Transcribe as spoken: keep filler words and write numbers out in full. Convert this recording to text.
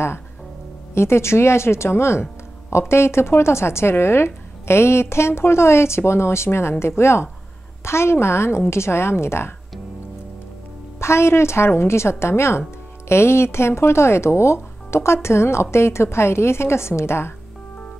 이때 주의하실 점은 업데이트 폴더 자체를 에이이 텐 폴더에 집어넣으시면 안 되고요. 파일만 옮기셔야 합니다. 파일을 잘 옮기셨다면 에이이 텐 폴더에도 똑같은 업데이트 파일이 생겼습니다.